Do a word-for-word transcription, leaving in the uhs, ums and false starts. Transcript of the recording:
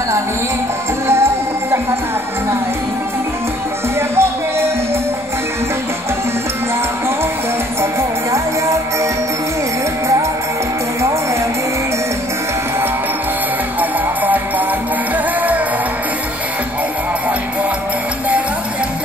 ขนาดนี้แล้วจะขนาดไหน เชียร์ก็เก่ง ยามน้องเดินสะโพกยายักพี่นึกรักตัวน้องแล้วนี้ เอามาไฟฝัน เอามาไฟฝัน ได้รับอย่าง